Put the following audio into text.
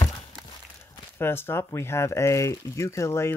First up, we have a ukulele.